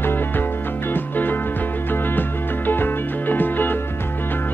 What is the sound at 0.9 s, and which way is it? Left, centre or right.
Music, left.